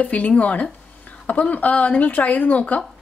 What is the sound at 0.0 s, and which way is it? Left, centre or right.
A woman's voice, left.